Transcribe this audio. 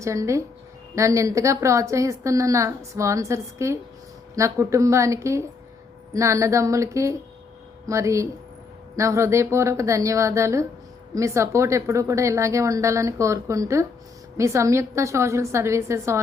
నన్ను ఎంతగా ప్రోత్సహిస్తున్న నా స్పాన్సర్స్కి, నా కుటుంబానికి, నా అన్నదమ్ములకి మరి నా హృదయపూర్వక ధన్యవాదాలు. మీ సపోర్ట్ ఎప్పుడూ కూడా ఇలాగే ఉండాలని కోరుకుంటూ మీ సంయుక్త సోషల్ సర్వీసెస్.